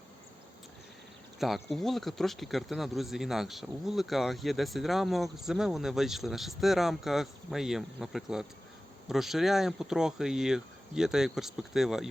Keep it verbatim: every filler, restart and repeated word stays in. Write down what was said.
Так, у вуликах трошки картина, друзі, інакша. У вуликах є десять рамок, зими вони вийшли на шести рамках, ми їм, наприклад, розширяємо потрохи їх, є та як перспектива.